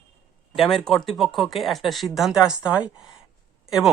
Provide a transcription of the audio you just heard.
ড্যামের কর্তৃপক্ষকে একটা সিদ্ধান্তে আসতে হয় এবং।